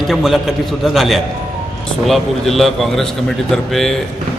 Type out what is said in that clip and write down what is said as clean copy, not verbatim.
मुलाखतीसुद्धा झाल्या. सोलापूर जिल्हा काँग्रेस कमिटीतर्फे.